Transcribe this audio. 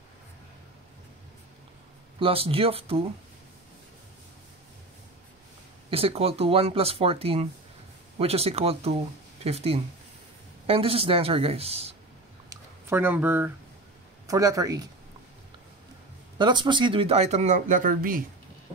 plus g of 2 is equal to 1 plus 14, which is equal to 15. And this is the answer, guys, for letter A. Now let's proceed with item letter B.